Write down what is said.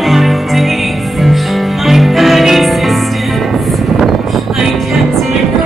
Days, my bad existence. I kept my